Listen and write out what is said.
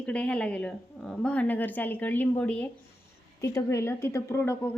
इकडे ह्याला गेलो, भवानगरच्या अलीकडे लिंबोडी आहे, तिथं गेलो. तिथं प्रोडक्ट वगैरे.